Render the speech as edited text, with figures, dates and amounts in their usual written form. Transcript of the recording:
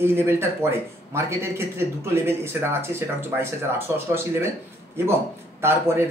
এই লেভেলটার পরে মার্কেটের ক্ষেত্রে দুটো লেভেল এসে দাঁড়াচ্ছে, সেটা হচ্ছে 22,888 লেভেল এবং তারপরে।